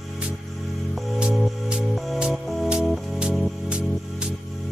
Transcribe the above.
(no speech)